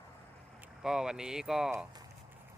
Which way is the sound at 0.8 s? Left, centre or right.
Centre.